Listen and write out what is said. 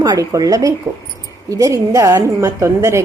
ಮಾಡಿಕೊಳ್ಳಬೇಕು. ಇದರಿಂದ ನಿಮ್ಮ ತೊಂದರೆ.